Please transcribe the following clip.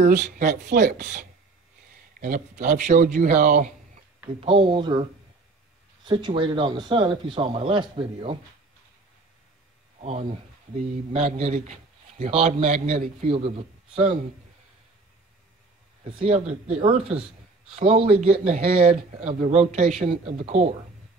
That flips. And I've showed you how the poles are situated on the sun, if you saw my last video on the odd magnetic field of the sun. You see how the Earth is slowly getting ahead of the rotation of the core.